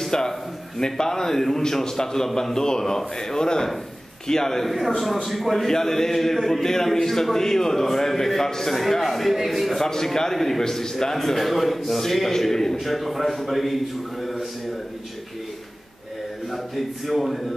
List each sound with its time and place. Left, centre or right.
0.0 s a sound: centre
0.7 s a man's voice: left
4.6 s a man's voice: centre
5.7 s a man's voice: centre
9.8 s a man's voice: centre
12.7 s a man's voice: centre
14.2 s a sound: centre
16.4 s a man's voice: centre